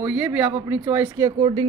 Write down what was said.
तो ये भी आप अपनी चॉइस के अकॉर्डिंग।